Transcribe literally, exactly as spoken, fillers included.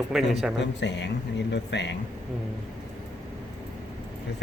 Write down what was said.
ลูกเล่นใช่ไหม เพิ่มแสง อันนี้ลดแสง อืม ลด